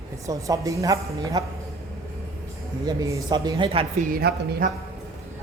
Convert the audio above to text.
เป็นโซน soft drink นะครับตรงนี้ครับ นี่จะมี soft drink ให้ทานฟรีนะครับตรงนี้ครับ